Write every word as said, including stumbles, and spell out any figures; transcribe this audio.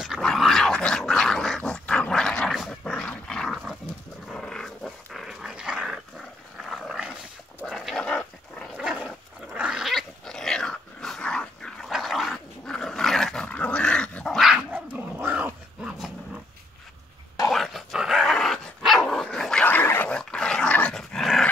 (no speech)